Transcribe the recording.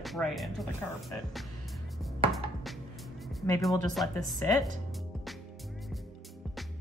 Right into the carpet. Maybe we'll just let this sit.